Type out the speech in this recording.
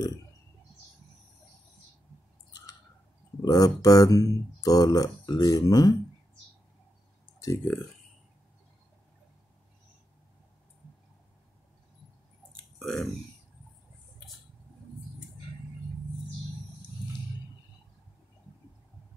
8 tolak 5 3 M.